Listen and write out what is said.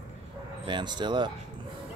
Van's still up.